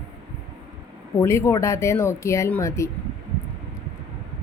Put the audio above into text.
പുളി കൂടാതെ നോക്കിയാൽ മതി.